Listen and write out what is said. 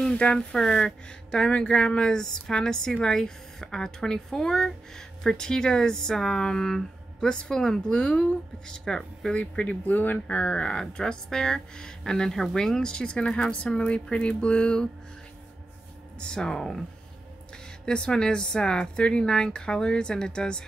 Done for Diamond Grandma's Fantasy Life 24, for Tita's Blissful in Blue, because she got really pretty blue in her dress there, and then her wings, she's gonna have some really pretty blue. So this one is 39 colors, and it does